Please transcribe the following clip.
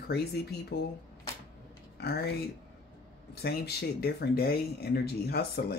Crazy people. All right. Same shit, different day. Energy hustling.